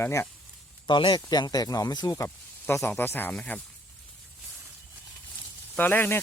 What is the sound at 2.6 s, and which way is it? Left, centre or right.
Speech, left.